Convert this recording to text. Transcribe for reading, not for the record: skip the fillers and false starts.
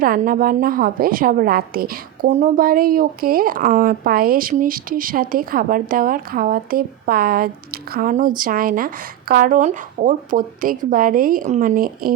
রান্না বান্না হবে সব রাতে। কোনোবারেই ওকে পায়েস মিষ্টির সাথে খাবার দাবার খাওয়ানো যায় না, কারণ ওর প্রত্যেকবারেই মানে।